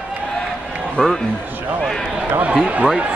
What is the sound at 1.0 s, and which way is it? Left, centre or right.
Speech, centre.